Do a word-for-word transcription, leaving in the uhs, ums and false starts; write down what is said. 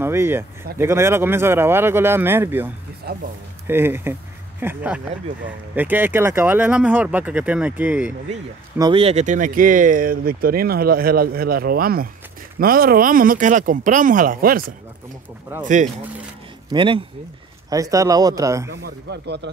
Novilla. Ya cuando yo la comienzo a grabar algo le da nervio. Quizás, babo. Sí. Le da nervio, babo. Es que, es que la cabala es la mejor vaca que tiene aquí. Novilla. Novilla que tiene aquí el Victorino, se la, se la, se la robamos. No se la robamos, no que se la compramos a la fuerza. La hemos comprado. Sí. Miren, sí. Ahí está la otra. Vamos a rifar toda atrás.